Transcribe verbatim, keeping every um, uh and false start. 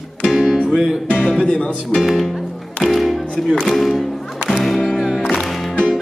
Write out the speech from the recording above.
Vous pouvez taper des mains si vous voulez. C'est mieux.